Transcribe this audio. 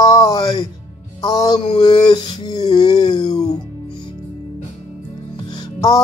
I am with you.